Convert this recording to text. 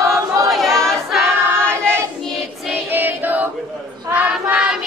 Додому я за летниці іду, а мамі.